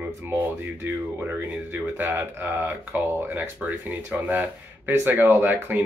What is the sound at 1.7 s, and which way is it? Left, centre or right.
Speech, right.